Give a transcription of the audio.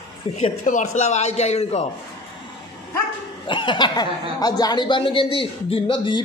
କେତେ ବର୍ଷ ହେଲା ବାହା ହେଇକି ଆଇଲୁଣି କହ? ଆଉ ଜାଣିପାରୁନୁ କେମିତି ଦିନ ଦି।